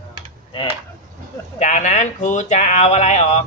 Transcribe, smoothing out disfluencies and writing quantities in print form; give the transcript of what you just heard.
เนี่ย จากนั้นครูจะเอาอะไรออก